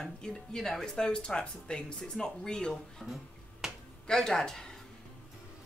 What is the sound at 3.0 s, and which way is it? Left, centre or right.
Speech, centre.